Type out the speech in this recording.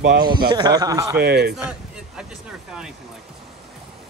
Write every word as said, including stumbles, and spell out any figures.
Smile on that fucker's face. It's not, it, I've just never found anything like this.